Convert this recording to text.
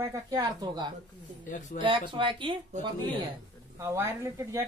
का क्या अर्थ होगा? X Y की पत्नी है। और Y related Z.